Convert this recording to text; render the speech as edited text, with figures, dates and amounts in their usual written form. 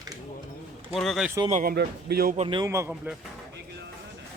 બોરકા કઈ 100માં કમ્પ્લીટ, બીજો ઉપર 90માં કમ્પ્લીટ.